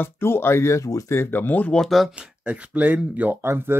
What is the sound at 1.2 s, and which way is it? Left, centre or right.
Speech, left.